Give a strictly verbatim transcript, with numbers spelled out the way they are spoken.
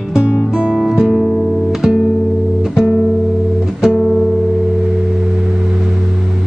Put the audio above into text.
(no speech)